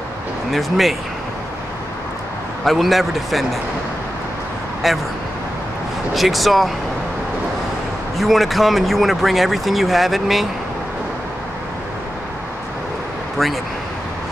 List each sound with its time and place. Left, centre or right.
0.5 s speech: centre
2.6 s speech: centre
4.8 s speech: centre
6.1 s speech: centre
8.2 s speech: centre
13.4 s speech: centre